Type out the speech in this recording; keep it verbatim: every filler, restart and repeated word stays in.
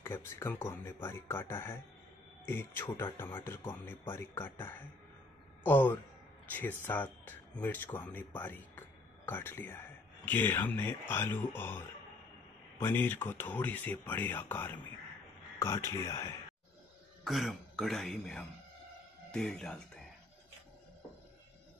Capsicum को हमने बारीक काटा है, एक छोटा टमाटर को हमने बारीक काटा है और छः सात मिर्च को हमने बारीक काट लिया है। ये हमने आलू और पनीर को थोड़ी से बड़े आकार में काट लिया है। गरम कढ़ाई में हम तेल डालते हैं।